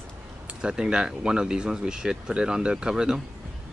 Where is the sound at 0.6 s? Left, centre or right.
Centre.